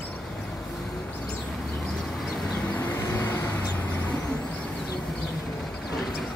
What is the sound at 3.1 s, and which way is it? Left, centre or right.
Vehicle, left.